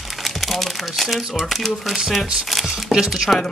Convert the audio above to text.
All of her scents or a few of her scents just to try them.